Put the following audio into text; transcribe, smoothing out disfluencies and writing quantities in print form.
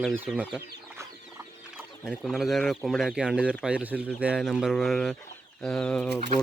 विसरू नका. आणि कोणाला जर कोंबड्या किंवा अंडे जर पाहिजे असेल तर त्या नंबरवर बोर्ड.